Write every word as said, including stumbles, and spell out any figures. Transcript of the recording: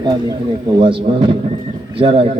আমি এখানে একটা ওয়াজ মাহফিল যারা।